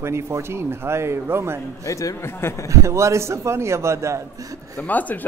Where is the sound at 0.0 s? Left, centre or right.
Right.